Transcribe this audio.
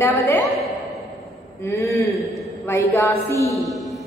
ரெண்டாவது வைகாசி.